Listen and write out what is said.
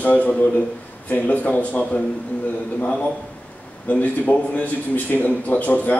Schuif waardoor er geen lucht kan ontsnappen in de maan op. Dan ziet u bovenin ziet u misschien een soort raam.